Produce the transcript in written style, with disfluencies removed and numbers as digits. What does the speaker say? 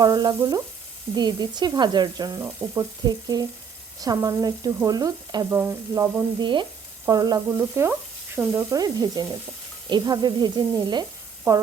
করলাগুলো দিয়ে দিচ্ছি ভাজার জন্য। উপর থেকে সামান্য একটু হলুদ এবং লবণ দিয়ে করলাগুলোকেও সুন্দর করে ভেজে নেব। এভাবে ভেজে নিলে।